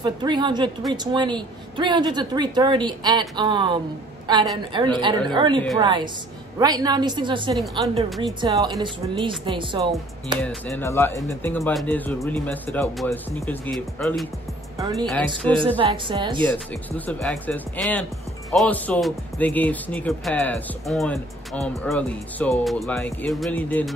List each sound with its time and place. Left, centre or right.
0.0 s a woman's voice: centre
10.4 s speech: centre
14.8 s a woman's voice: centre
16.4 s speech: centre